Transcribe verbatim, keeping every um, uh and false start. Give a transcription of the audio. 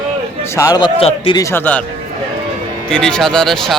ষাঁড় বাচ্চা তিরিশ হাজার, তিরিশ হাজারের।